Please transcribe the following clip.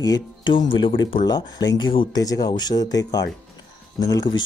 ഏറ്റവും വിലപിടിപ്പുള്ള ലൈംഗിക ഉത്തേജക ഔഷധത്തേക്കാൾ നിങ്ങൾക്ക്.